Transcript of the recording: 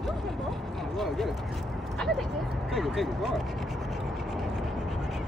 No, go ahead, get it. I can take this. Take it, take it, go ahead.